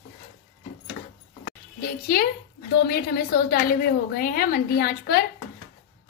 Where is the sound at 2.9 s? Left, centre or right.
Left.